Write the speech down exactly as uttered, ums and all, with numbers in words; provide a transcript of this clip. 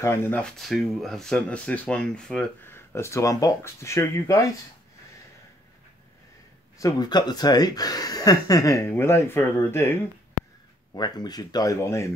Kind enough to have sent us this one for us to unbox to show you guys. So we've cut the tape. Without further ado, I reckon we should dive on in.